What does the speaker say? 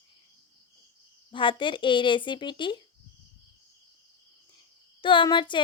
ভাতের এই রেসিপিটি। তো আমার।